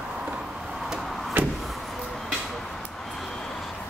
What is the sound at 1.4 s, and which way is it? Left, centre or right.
Vehicle, right.